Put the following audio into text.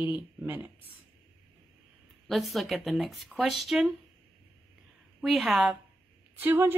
Minutes. Let's look at the next question. We have 200.